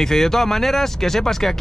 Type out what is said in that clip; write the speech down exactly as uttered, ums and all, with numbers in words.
Dice, de todas maneras, que sepas que aquí